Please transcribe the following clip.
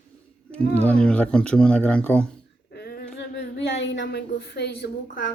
Zanim zakończymy nagranko. Żeby wbijali na mojego Facebooka.